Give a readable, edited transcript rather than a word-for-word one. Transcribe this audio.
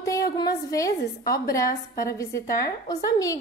Voltei algumas vezes ao Brás para visitar os amigos.